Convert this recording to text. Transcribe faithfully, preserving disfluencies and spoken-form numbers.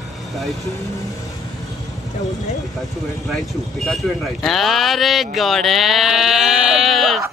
Raichu. क्या बोलना है? Pikachu and Raichu. Pikachu and Raichu. अरे गॉड।